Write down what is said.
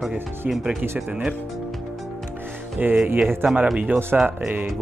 Que siempre quise tener. Y es esta maravillosa.